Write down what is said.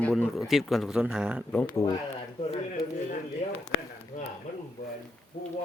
บุญอุทิศส่วนกุศลหาหลวงปู่ ว่าตัวนั้นตัวนี้เดียว มันบ่ผู้